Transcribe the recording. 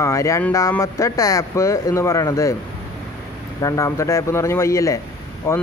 രണ്ടാമത്തെ ടാപ്പ് എന്ന് പറയണത്, രണ്ടാമത്തെ ടാപ്പ് എന്ന് പറഞ്ഞാൽ വൈ അല്ലേ?